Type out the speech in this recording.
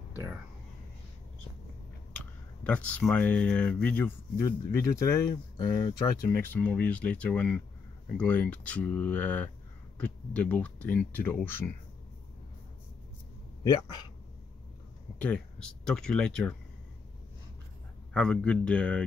There. So that's my video today. Try to make some more videos later when I'm going to put the boat into the ocean. Yeah. Okay, talk to you later. Have a good